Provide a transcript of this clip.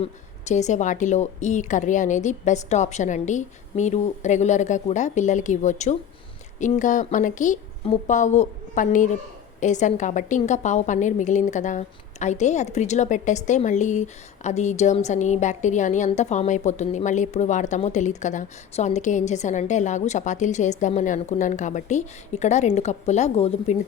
చేసే వాటిలో ఈ కర్రీ అనేది బెస్ట్ ఆప్షన్ అండి. మీరు రెగ్యులర్గా కూడా పిల్లలకి ఇవ్వచ్చు. ఇంకా మనకి ముప్పావు పన్నీర్ వేసాను కాబట్టి ఇంకా పావు పన్నీర్ మిగిలింది కదా, అయితే అది ఫ్రిడ్జ్లో పెట్టేస్తే మళ్ళీ అది జర్మ్స్ అని బ్యాక్టీరియా అని అంతా ఫామ్ అయిపోతుంది, మళ్ళీ ఎప్పుడు వాడతామో తెలియదు కదా. సో అందుకే ఏం చేశానంటే ఎలాగూ చపాతీలు చేద్దామని అనుకున్నాను కాబట్టి ఇక్కడ 2 కప్పుల గోధుమ పిండి.